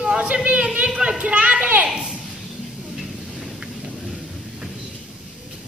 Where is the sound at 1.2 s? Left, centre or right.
Right.